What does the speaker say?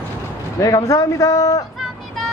네, 감사합니다. 감사합니다.